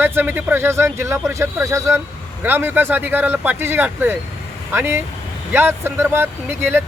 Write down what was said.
पंचायत समिती प्रशासन, जिल्हा परिषद प्रशासन, ग्रामविकास अधिकाऱ्याला पाठीशी घातलं आहे. आणि या संदर्भात मी गेले